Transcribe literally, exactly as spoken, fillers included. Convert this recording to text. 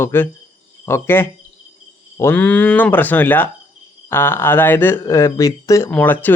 നോക്ക്. ഓക്കെ, ഒന്നും പ്രശ്നമില്ല. അതായത് വിത്ത് മുളച്ച്.